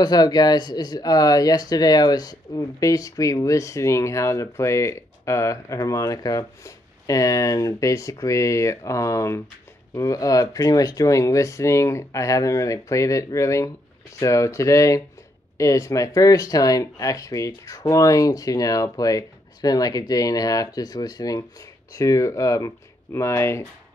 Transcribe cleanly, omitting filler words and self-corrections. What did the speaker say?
What's up, guys? Yesterday I was basically listening how to play a harmonica, and basically pretty much doing listening. I haven't really played it really. So today is my first time actually trying to now play. I spent like a day and a half just listening to my